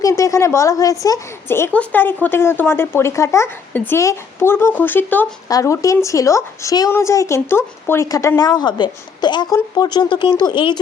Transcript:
কিন্তু এখানে বলা হয়েছে যে 21 তারিখ হতে কিন্তু তোমাদের পরীক্ষাটা যে পূর্ব ঘোষিত রুটিন ছিল সেই অনুযায়ী কিন্তু পরীক্ষাটা নেওয়া হবে। তো এখন পর্যন্ত কিন্তু এই।